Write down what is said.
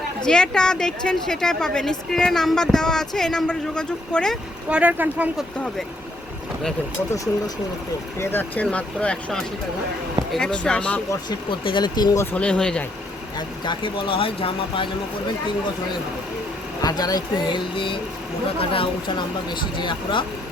যেটা দেখছেন সেটাই পাবেন। স্ক্রিনে নাম্বার দেওয়া আছে, এই নাম্বারে যোগাযোগ করে অর্ডার কনফার্ম করতে হবে। দেখেন কত সুন্দর সুন্দর প্রিন্ট পেয়ে যাচ্ছেন মাত্র 180 টাকা। এগুলো জামা কটসেট করতে গেলে 3 গজ হলে হয়ে যায়। যাকে বলা হয় জামা পায়জামা করবেন 3 গজ হলে হবে। আর যারা একটু হেলদি, মোটা কাটা, উঁচা লম্বা বেশি যে আপুরা।